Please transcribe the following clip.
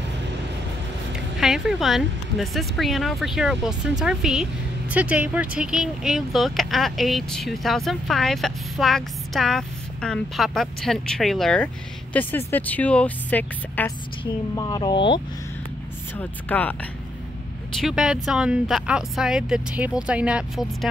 Hi everyone, this is Brianna over here at Wilson's RV. Today we're taking a look at a 2005 Flagstaff pop-up tent trailer. This is the 206 ST model. So it's got two beds on the outside, the table dinette folds down.